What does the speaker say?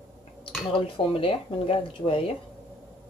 نغلفو مليح من كاع الجوايه.